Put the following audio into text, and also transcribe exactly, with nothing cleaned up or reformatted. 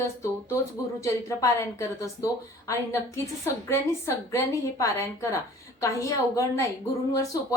असतो तोच गुरुचरित्र पारायण करत असतो. आणि नक्कीच सगळ्यांनी सगळ्यांनी हे पारायण करा, काही अवघड नाही, गुरूंवर सोपं.